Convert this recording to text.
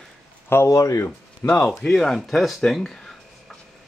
How are you? Now here I'm testing.